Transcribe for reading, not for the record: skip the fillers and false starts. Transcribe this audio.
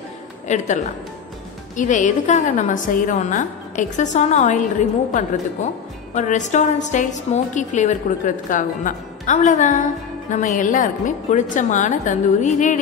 எடுத்துடலாம். இதை எதுக்காக நம்ம செய்கிறோன்னா எக்ஸஸான ஆயில் ரிமூவ் பண்ணுறதுக்கும் ஒரு restaurant style smoky flavour கொடுக்கறதுக்காகவும் தான். அவ்வளோதான், நம்ம எல்லாருக்குமே பிடிச்சமான தந்தூரி ரெடி.